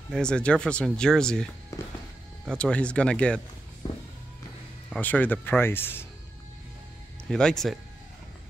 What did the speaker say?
There's a Jefferson jersey. That's what he's gonna get. I'll show you the price. He likes it.